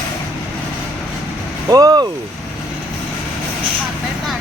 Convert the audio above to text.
โอ้